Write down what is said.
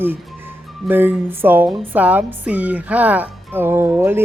อีก 1 2 3 4 5 โอ้โห